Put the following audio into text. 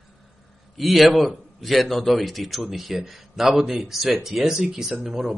I evo, jedna od ovih tih čudnih je navodni svet jezik i sad mi moramo